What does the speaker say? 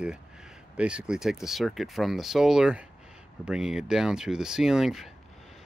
To basically take the circuit from the solar, we're bringing it down through the ceiling.